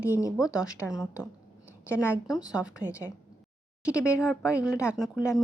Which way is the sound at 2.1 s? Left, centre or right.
Centre.